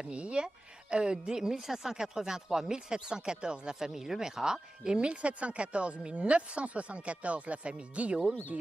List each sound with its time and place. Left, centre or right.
0.1 s a woman's voice: right